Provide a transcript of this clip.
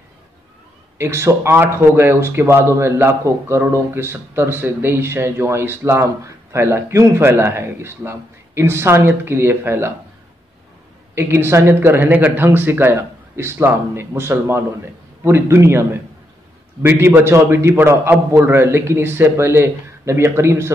108 हो गए। उसके बाद में लाखों करोड़ों के 70 से देश हैं जो वहाँ इस्लाम फैला। क्यों फैला है इस्लाम? इंसानियत के लिए फैला। एक इंसानियत का रहने का ढंग सिखाया इस्लाम ने, मुसलमानों ने पूरी दुनिया में। बेटी बचाओ बेटी पढ़ाओ अब बोल रहे हैं, लेकिन इससे पहले नबी करीम।